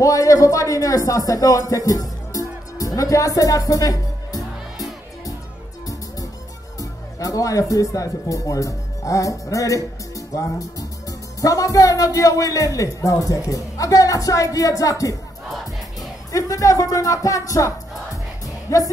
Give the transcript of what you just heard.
Boy, everybody in here so I said, don't take it. You can't say that for me. I go on your freestyle for Portmore now. Alright. You ready? Go on. From a girl no give willingly. Don't take it. A girl that try give a jacket. If the devil bring a contract, you see.